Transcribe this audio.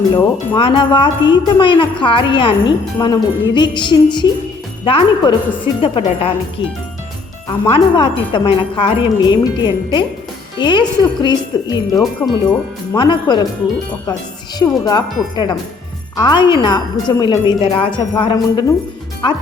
లో మానవాతీతమైన కార్యాన్ని మనము నిరీక్షించి దాని కొరకు సిద్ధపడటానికి. ఆ మానవాతీతమైన కార్యం ఏమిటి అంటే, యేసుక్రీస్తు ఈ లోకములో మన కొరకు ఒక శిశువుగా పుట్టడం. ఆయన భుజముల మీద రాజభారముండును.